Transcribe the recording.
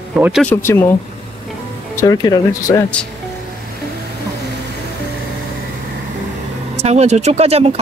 어쩔 수 없지 뭐. 저렇게라도 해서 써야지. 장군 저쪽까지 한번.